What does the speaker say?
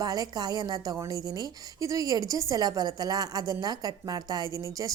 ಬಾಳೆಕಾಯನ್ನು ತೊಗೊಂಡಿದ್ದೀನಿ. ಇದ್ರ ಎಡ್ಜಸ್ ಎಲ್ಲ ಬರುತ್ತಲ್ಲ, ಅದನ್ನು ಕಟ್ ಮಾಡ್ತಾ ಇದ್ದೀನಿ. ಜಸ್ಟ್.